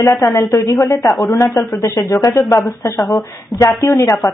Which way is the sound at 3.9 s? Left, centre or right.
Left.